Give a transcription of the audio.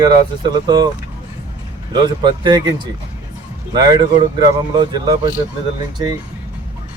గారి ఆశీస్సులతో ఈరోజు ప్రత్యేకించి నాయుడుగూడెం గ్రామంలో జిల్లా పరిషత్ నిధుల నుంచి